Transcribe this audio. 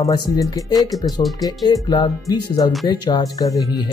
Serial के एक episode के 1,20,000 रुपए चार्ज कर रही है।